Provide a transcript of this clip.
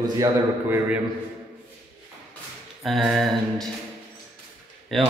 Was the other aquarium, and yeah,